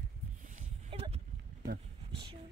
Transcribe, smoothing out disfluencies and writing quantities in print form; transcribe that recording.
نه.